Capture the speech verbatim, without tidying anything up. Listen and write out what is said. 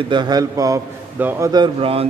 The help of the other branch.